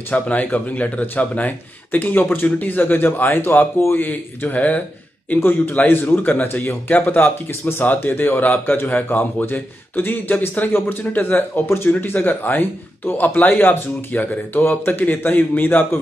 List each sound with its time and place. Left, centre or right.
0.1 s speech: left